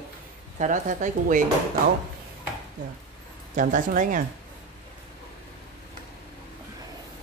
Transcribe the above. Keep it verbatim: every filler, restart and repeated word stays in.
Sau đó tới củ quyền, củ tổ. Chầm tay xuống lấy nha.